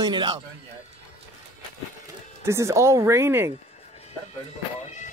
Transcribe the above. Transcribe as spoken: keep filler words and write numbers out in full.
Clean it up. This is all raining.